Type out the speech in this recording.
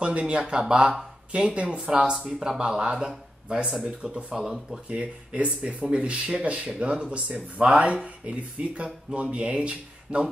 Pandemia acabar, quem tem um frasco e ir pra balada vai saber do que eu tô falando, porque esse perfume ele chega chegando, você vai, ele fica no ambiente, não.